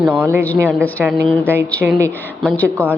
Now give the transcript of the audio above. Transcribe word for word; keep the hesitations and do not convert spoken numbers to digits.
నాలెడ్జ్ని, అండర్స్టాండింగ్ దయచేయండి. మంచి.